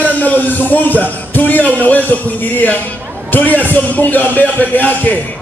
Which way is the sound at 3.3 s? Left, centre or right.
Left.